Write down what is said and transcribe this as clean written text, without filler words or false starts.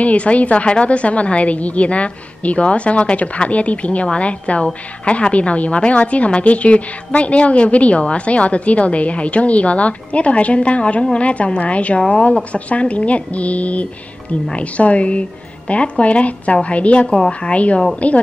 跟住所以就係咯，都想問下你哋意見啦。如果想我繼續拍呢一啲片嘅話呢，就喺下邊留言話俾我知，同埋記住 like 呢個嘅 video 啊，所以我就知道你係中意我咯。呢度係張單，我總共呢就買咗63.12，連埋稅。第一季呢就係呢一個蟹肉，呢個。